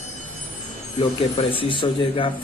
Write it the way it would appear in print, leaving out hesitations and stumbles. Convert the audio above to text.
Lo que preciso llega.